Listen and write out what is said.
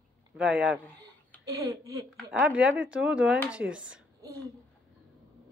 Vai, abre. Abre, abre tudo antes.